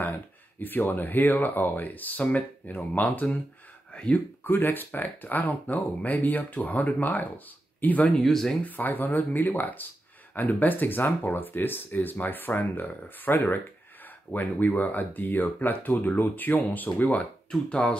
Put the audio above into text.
Hand, if you're on a hill or a summit, you know, mountain, you could expect, I don't know, maybe up to 100 miles, even using 500 milliwatts. And the best example of this is my friend Frederick, when we were at the Plateau de l'Authion. So we were at 2,000